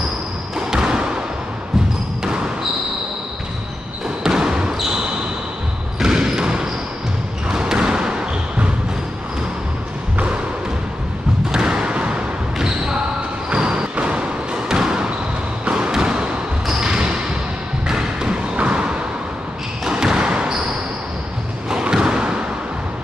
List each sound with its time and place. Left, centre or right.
0.6 s basketball bounce: centre
2.2 s basketball bounce: right
4.2 s basketball bounce: centre
6.0 s basketball bounce: centre
11.5 s thump: centre
12.5 s basketball bounce: centre
14.7 s basketball bounce: centre
15.6 s thump: right
16.8 s basketball bounce: right
17.8 s music: centre
18.6 s a sound: right
19.9 s basketball bounce: centre
21.9 s a sound: right